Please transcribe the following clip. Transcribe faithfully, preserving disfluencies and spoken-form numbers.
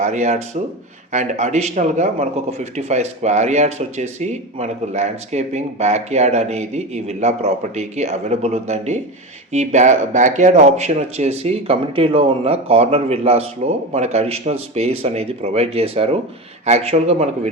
Yards and అడిషనల్గా మనకు ఒక fifty five square yards వచ్చేసి మనకు landscaping back yard అనేది ఈ విల్లా ప్రాపర్టీకి అవైలబుల్ ఉందండి. ఈ బ్యా back yard option వచ్చేసి కమ్యూనిటీలో ఉన్న కార్నర్ విల్లాస్లో మనకు అడిషనల్ స్పేస్ అనేది ప్రొవైడ్ చేశారు. యాక్చువల్గా మనకు.